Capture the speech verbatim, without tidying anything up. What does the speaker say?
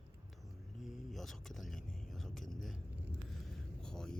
둘, 여섯 개 달려있네. 여섯 개인데 거의.